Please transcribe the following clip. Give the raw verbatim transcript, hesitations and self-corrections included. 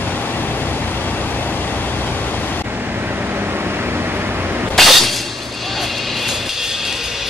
(no speech)